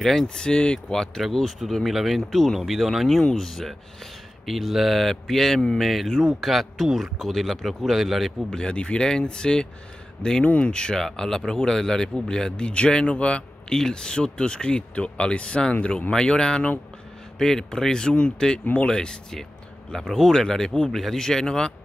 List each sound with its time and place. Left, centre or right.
0.0 s speech: centre
0.3 s a man's voice: left
1.8 s speech: centre
8.5 s speech: left
11.0 s speech: centre; by 16.1 s left
16.1 s a man's voice: left
19.9 s a man's voice: centre
20.9 s a man's voice: centre